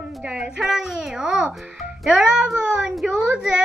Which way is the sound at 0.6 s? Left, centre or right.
Centre.